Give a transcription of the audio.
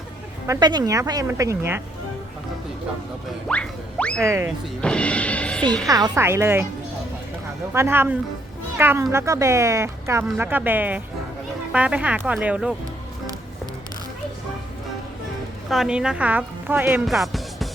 มันเป็นอย่างเงี้ยพ่อเอ็มมันเป็นอย่างเงี้ย พลาสติกครับแล้วแบน เออ มีสีไหม สีขาวใสเลย ไปหาเร็ว มันทำกำแล้วก็แบกำแล้วก็แบ หากันเร็ว ไปหาก่อนเร็วลูก ตอนนี้นะคะ พ่อเอ็มกับ